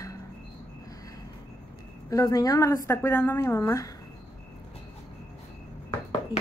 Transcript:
Los niños me los está cuidando mi mamá.